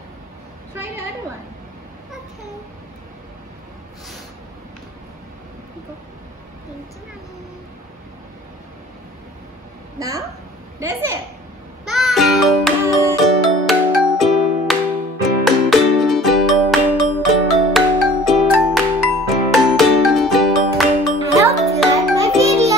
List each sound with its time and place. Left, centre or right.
9.9 s a woman's voice: centre
11.8 s music: centre